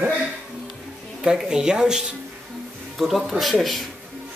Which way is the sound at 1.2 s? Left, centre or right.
Centre.